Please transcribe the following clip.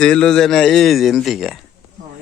হইলো যে না এই জেন থেকে।